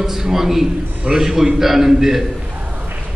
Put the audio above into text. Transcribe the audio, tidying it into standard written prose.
상황이 벌어지고 있다는데.